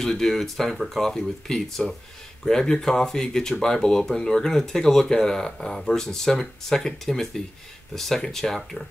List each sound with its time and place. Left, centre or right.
0.0 s speech: centre